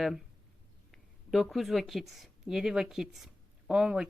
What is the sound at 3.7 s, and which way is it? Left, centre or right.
Speech, right.